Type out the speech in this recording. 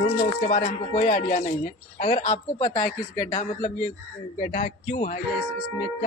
उसके बारे में हमको कोई आइडिया नहीं है। अगर आपको पता है कि इस गड्ढा मतलब ये गड्ढा क्यों है, ये इसमें क्या।